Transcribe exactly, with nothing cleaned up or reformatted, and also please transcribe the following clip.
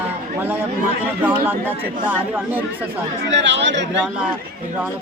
మళ్ళీ మాత్రం గ్రౌండ్లో అంతా చెత్త అవి అన్నీ నేర్పిస్తారు సార్. ఈ గ్రౌండ్లో ఈ గ్రౌండ్లో.